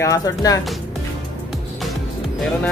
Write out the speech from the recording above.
Hazard na. Meron na.